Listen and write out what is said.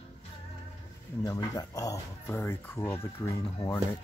And then we got, oh, very cool, the Green Hornet.